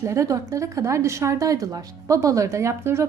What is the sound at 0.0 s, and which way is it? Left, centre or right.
A woman's voice, right.